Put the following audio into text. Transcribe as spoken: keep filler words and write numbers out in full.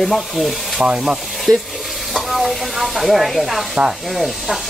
มะกรูด ใบมะ This เอามันเอาตะไคร้กับ ได้ เออ ตะไ